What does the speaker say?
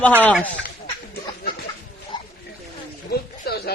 Bahas.